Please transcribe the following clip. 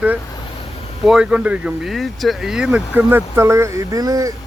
പോയിക്കൊണ്ടിരിക്കും. ഈ നിൽക്കുന്ന ഇത്തള് ഇതിൽ.